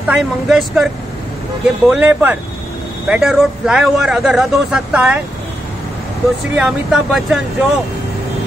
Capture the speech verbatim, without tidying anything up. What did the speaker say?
ताई मंगेशकर के बोलने पर Peddar road flyover अगर रद्द हो सकता है, तो श्री अमिताभ बच्चन जो।